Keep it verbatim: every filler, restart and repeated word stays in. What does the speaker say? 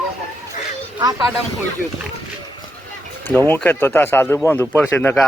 આ ખાડામાં ખોઈ ગયો. જો હું કે તો ત્યાં સાદું બંધ ઉપર છે, નકર.